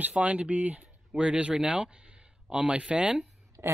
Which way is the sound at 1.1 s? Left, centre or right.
Right.